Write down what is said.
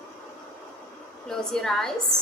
Close your eyes.